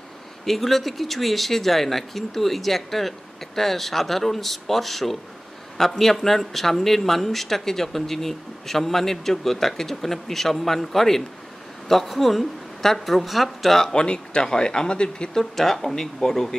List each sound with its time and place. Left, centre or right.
0.5 s a man's voice: centre
13.9 s speech: left
15.5 s a man's voice: centre